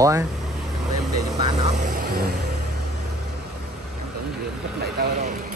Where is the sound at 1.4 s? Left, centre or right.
Right.